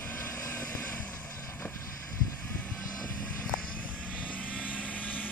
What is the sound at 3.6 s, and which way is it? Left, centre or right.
Vehicle, centre.